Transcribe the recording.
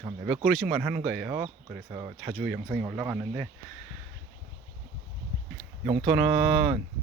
몇 그루씩만 하는 거예요. 그래서 자주 영상이 올라가는데, 용토는